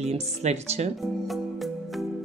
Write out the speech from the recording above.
Sizler için.